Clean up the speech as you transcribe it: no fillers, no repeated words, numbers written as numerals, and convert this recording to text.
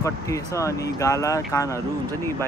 कट्ठे छ अनि गाला कानहरू हुन्छ नि।